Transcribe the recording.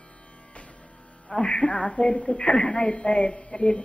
ஆசை இருக்கு சார், ஆனால் இப்போ தெரியல.